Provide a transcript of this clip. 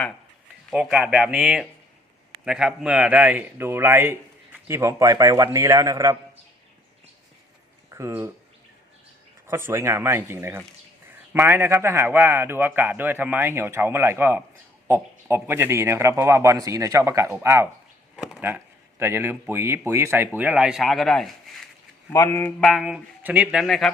โอกาสแบบนี้ นะครับ เมื่อได้ดูไลฟ์ที่ผมปล่อยไปวันนี้แล้วนะครับ คือ เขาสวยงามมากจริงๆนะครับ ไม้นะครับ ถ้าหากว่าดูอากาศด้วยทำไม้เหี่ยวเฉาเมื่อไหร่ก็ อบก็จะดีนะครับ เพราะว่าบอนสีเนี่ยชอบอากาศอบอ้าว นะแต่อย่าลืมปุ๋ยใส่ปุ๋ยละลายช้าก็ได้ บอนบางชนิดนั้นนะครับ